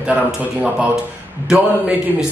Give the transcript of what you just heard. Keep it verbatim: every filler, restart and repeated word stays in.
That I'm talking about. Don't make a mistake.